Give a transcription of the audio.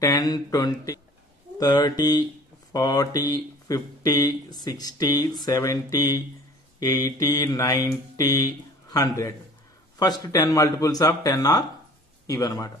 10, 20, 30, 40, 50, 60, 70, 80, 90, 100. First 10 multiples of 10 are ఇవన్నమాట.